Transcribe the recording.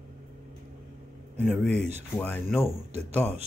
And it reads, "For I know the thoughts